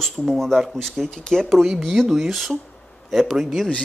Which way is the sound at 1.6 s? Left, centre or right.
Centre.